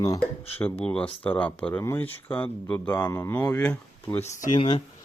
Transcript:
Ще була стара перемичка, додано нові пластини.